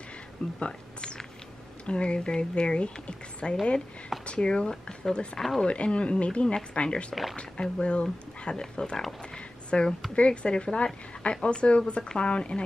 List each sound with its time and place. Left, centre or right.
0.6 s a woman's voice: left
9.3 s a sound: left
10.1 s a woman's voice: left